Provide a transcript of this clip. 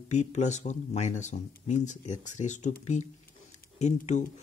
P plus 1 minus 1 means x raised to p into.